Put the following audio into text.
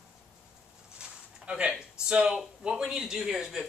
Okay, so what we need to do here is we have